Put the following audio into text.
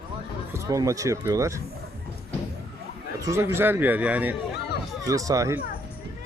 Futbol maçı yapıyorlar. Tuzla güzel bir yer yani. Tuzla sahil.